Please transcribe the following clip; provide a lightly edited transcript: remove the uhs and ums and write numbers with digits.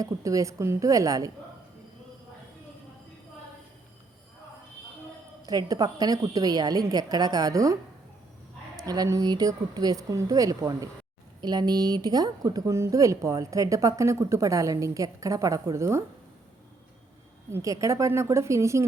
కుట్టు వేసుకుంటూ వెళ్ళాలి. థ్రెడ్ పక్కనే కుట్టు వేయాలి, ఇంకెక్కడా కాదు. ఇలా నీట్గా కుట్టు వేసుకుంటూ వెళ్ళిపోండి. ఇలా నీట్గా కుట్టుకుంటూ వెళ్ళిపోవాలి. థ్రెడ్ పక్కనే కుట్టు పడాలండి, ఇంకెక్కడ పడకూడదు. ఇంకెక్కడ పడినా కూడా ఫినిషింగ్.